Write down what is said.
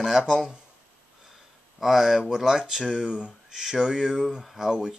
Apple. I would like to show you how we